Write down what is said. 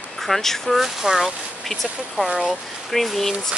Crunch for Carl, pizza for Carl, green beans.